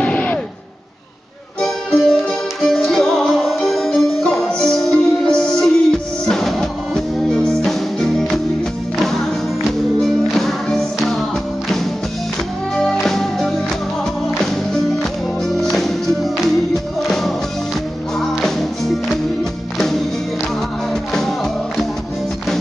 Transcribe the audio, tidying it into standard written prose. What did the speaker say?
Your conspiracy.